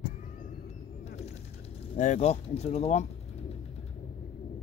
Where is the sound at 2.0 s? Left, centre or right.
Left.